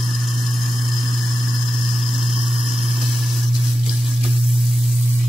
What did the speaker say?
(no speech)